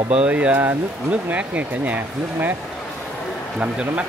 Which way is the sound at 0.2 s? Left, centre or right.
Centre.